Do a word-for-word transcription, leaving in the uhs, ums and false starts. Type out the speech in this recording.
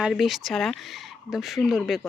বিষ ছাড়া একদম সুন্দর বেগুন।